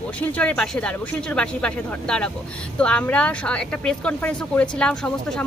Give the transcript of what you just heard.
শিলচরের পাশে দাঁড়াবো, শিলচরবাসীর পাশে দাঁড়াবো। তো আমরা একটা প্রেস কনফারেন্সও করেছিলাম, সমস্ত।